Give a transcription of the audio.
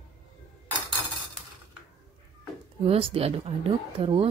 Terus diaduk-aduk terus.